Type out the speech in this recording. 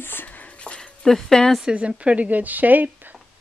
The fence is in pretty good shape.